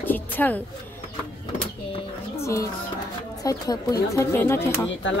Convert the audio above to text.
Chỉ chơi bùi chơi chơi nó thì họ.